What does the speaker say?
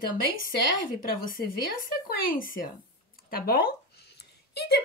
Também serve para você ver a sequência, tá bom? E